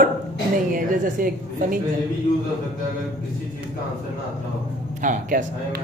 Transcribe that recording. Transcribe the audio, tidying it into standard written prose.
नहीं है। जैसे एक फनी ये भी यूज हो सकता है अगर किसी चीज का आंसर ना आता हो। हाँ, क्या?